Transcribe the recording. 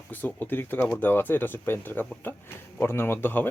কিছু অতিরিক্ত কাপড় দেওয়া আছে। এটা হচ্ছে প্যান্টের কাপড়টা, কটনের মধ্যে হবে।